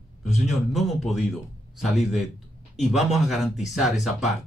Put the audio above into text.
Pero señores, no hemos podido salir de esto y vamos a garantizar esa parte.